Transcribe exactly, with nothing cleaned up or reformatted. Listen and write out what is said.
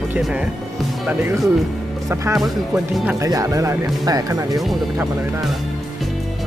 โอเคไหมตอนนี้ก็คือสภาพก็คือควรทิ้งถังขยะได้แล้วเนี่ยแต่ขนาดนี้ก็คงจะไปทำอะไรไม่ได้แล้ว